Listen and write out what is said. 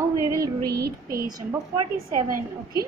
We will read page number 47. Okay.